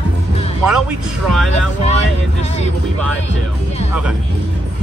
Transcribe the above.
Why don't we try that one and just see what we vibe to? Yeah. Okay.